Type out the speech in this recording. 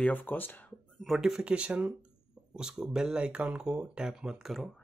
Free of cost. Notification उसको bell icon को tap मत करो।